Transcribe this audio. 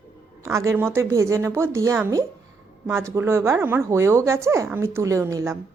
আগের মতোই ভেজে নেব। দিয়ে আমি মাছগুলো এবার আমার হয়েও গেছে, আমি তুলেও নিলাম।